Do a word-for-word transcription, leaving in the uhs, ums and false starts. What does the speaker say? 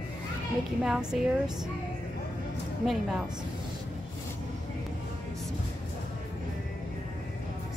Mickey Mouse ears. Minnie Mouse.